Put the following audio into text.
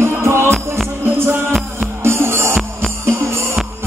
ครับผมได้สักจ้า